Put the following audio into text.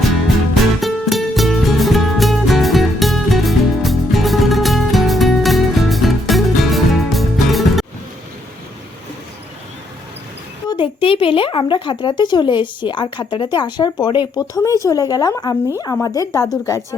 তো দেখতেই পেলে আমরা খাতড়াতে চলে এসেছি। আর খাতড়াতে আসার পরে প্রথমেই চলে গেলাম আমি আমাদের দাদুর কাছে।